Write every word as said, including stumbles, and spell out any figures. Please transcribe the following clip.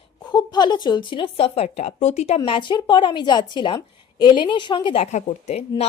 খুব ভালো চলছিল সফরটা। প্রতিটা ম্যাচের পর আমি যাচ্ছিলাম এলেনের সঙ্গে দেখা করতে। না।